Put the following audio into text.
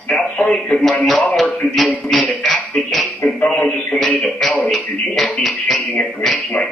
That's funny because my mom works at DMV, and if that's the case, then someone just committed a felony because you can't be exchanging information like